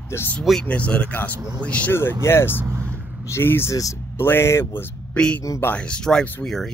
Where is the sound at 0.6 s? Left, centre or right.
Centre.